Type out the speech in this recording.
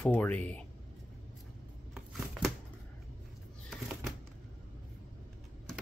40.